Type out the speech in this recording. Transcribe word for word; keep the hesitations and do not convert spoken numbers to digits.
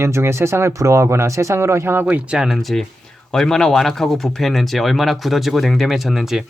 중에 세상을 부러워하거나 세상으로 향하고 있지 않은지, 얼마나 완악하고 부패했는지, 얼마나 굳어지고 냉담해졌는지.